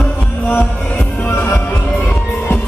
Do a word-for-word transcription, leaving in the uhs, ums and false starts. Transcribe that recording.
ไหล